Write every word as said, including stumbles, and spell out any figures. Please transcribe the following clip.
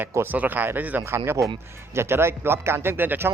กด subscribe และที่สำคัญครับผม อยากจะได้รับการแจ้งเตือนจากช่อง